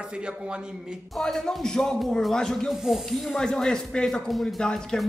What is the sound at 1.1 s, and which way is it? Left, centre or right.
Speech, centre.